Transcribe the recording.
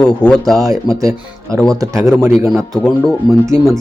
ಹೋತ ಮತ್ತು 60 ಟಗರು ಮರಿಗಳನ್ನ ತೊಗೊಂಡು ಮಂತ್ಲಿ ಮಂತ್ಲಿ.